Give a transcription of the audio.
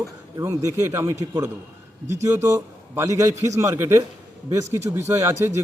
এবং দেখে এটা আমি ঠিক করে দেবো। দ্বিতীয়ত, বালিঘাই ফিশ মার্কেটে বেশ কিছু বিষয় আছে।